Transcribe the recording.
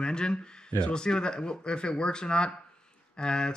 engine. Yeah. So we'll see if it works or not. It's